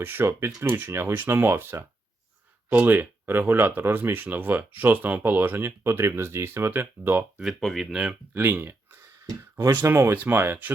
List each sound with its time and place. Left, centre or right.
0.0 s speech: right
7.4 s speech: centre
8.3 s speech: right